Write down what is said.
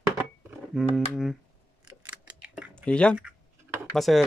Y ya. Va a ser.